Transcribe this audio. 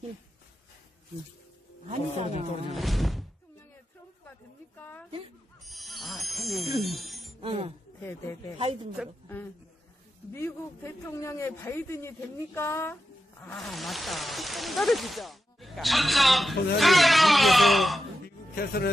아니잖아. 대통령의 트럼프가 됩니까? 아, 되네. 응. 네. 바이든. 응. 미국 대통령의 바이든이 됩니까? 아, 맞다. 떨어지죠. 천사 미국 대선에.